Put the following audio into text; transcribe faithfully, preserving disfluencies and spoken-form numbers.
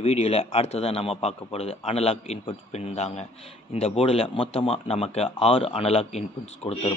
வீடியோவில் அடுத்ததாக நம்ம பார்க்க போகிறது அனலாக் இன்புட் பின் தாங்க. இந்த போர்டில் மொத்தமாக நமக்கு ஆறு அனலாக் இன்புட்ஸ் கொடுத்துருப்போம்.